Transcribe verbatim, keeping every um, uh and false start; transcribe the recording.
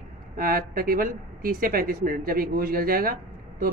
तकरीबन तीस से पैंतीस मिनट। जब ये गोश्त गल जाएगा तो।